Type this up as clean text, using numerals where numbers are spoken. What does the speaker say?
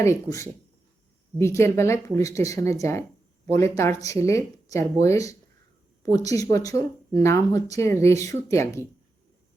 21-এ বিকেলবেলায় পুলিশ স্টেশনে যায়, বলে তার ছেলে যার বয়স 25 বছর, নাম হচ্ছে রেশু ত্যাগী।